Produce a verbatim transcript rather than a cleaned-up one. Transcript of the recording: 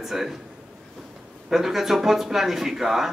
Țări, pentru că ți-o poți planifica.